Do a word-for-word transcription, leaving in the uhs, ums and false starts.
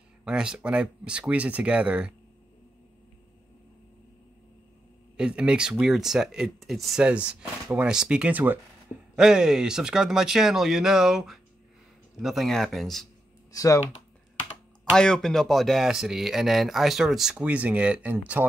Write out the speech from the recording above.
When I, when I squeeze it together, it, it makes weird set. It, it says, but when I speak into it, hey, subscribe to my channel, you know, nothing happens. So I opened up Audacity and then I started squeezing it and talking.